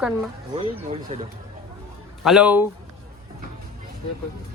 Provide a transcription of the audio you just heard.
દુકાનમાં. હોય ને ઓલી સાઈડ. હલો.